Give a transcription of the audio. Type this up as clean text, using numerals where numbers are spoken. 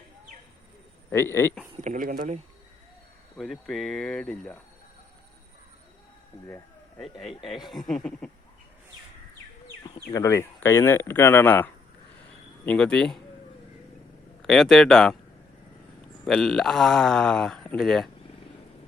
ഏയ് ഏയ്, കണ്ടോളി കണ്ടോളി, ഒരു പേടില്ല. ഇല്ലേ? ഏയ് ഏയ് ഏയ്, കണ്ടോളി, കയ്യിൽ നിന്ന് എടുക്കണ്ടാണാ മീൻകൊത്തി കയ്യത്തേട്ടാ വല്ല. ആ, ഉണ്ടല്ലേ?